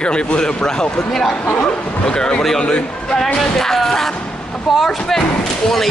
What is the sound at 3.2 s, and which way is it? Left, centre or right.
Speech, centre.